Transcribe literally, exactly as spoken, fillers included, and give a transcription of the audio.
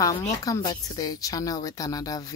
Um, welcome back to the channel with another video.